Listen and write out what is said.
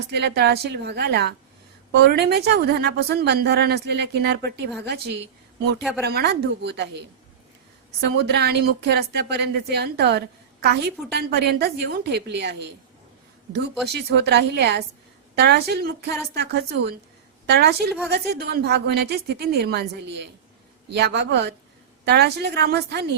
असलेल्या तळाशील भागाला पौर्णिमेच्या उधाणापासून बंधारा नसलेल्या किनारपट्टी भागाची मोठ्या प्रमाणात धूप होत आहे. समुद्र आणि मुख्य रस्त्यापर्यंतचे अंतर काही फुटांपर्यंतच येऊन ठेपले आहे. धूप अशीच होत राहिल्यास तळाशील मुख्य रस्ता खचून तळाशील भागाचे दोन भाग होण्याची स्थिती निर्माण झाली आहे. याबाबत तळाशील ग्रामस्थांनी.